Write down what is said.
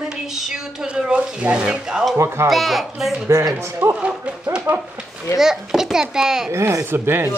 Many shoe Todoroki. I think I'll What car is that? Play with Benz. Some of them. Look, it's a Benz. Yeah, it's a Benz.